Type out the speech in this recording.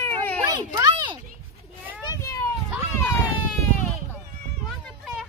Wait, Brian!